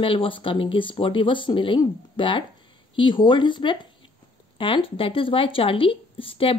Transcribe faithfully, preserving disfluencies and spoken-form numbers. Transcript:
Was coming. His body was smelling bad. He hold his breath and that is why Charlie stepped.